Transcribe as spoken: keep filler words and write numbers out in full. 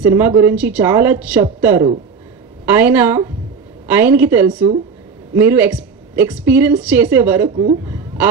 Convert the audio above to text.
Cinema గురించి చాలా చెప్తారు. ఆయన ఆయనకి తెలుసు, మీరు ఎక్స్ ఎక్స్పీరియన్స్ చేసే వరకు.